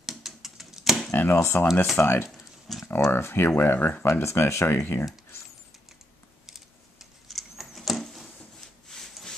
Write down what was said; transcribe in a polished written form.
And also on this side, or here, wherever, but I'm just going to show you here.